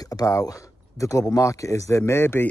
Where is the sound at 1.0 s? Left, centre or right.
Left.